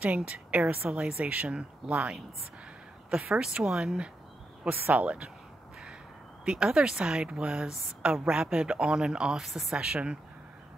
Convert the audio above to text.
Distinct aerosolization lines. The first one was solid. The other side was a rapid on and off succession.